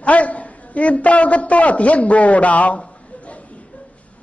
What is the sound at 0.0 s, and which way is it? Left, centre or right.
A man's voice, left.